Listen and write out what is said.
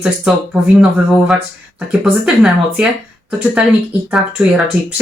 Coś, co powinno wywoływać takie pozytywne emocje, to czytelnik i tak czuje raczej